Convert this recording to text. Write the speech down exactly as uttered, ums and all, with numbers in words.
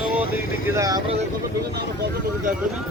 আমরা কত ঢুকে না, আমরা কত ঢুকে।